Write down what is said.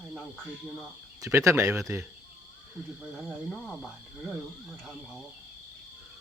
นั่งคิดอยู่เนาะ สิไปทางไหนวะติ กูสิไปทางไหนเนาะบาด ก็เลยมาถามเขา